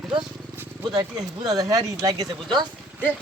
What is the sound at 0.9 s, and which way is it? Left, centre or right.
Speech, right.